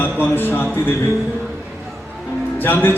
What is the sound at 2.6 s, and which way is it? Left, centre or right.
Speech, left.